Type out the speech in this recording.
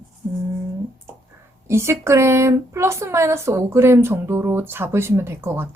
20g 플러스 마이너스 5g 정도로 잡으시면 될 것 같아요.